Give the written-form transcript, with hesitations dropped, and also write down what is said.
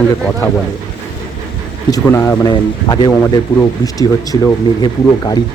কথা বলে। কিছুক্ষণ মানে আগেও আমাদের পুরো বৃষ্টি হচ্ছিল, মেঘে পুরো গাড়ি।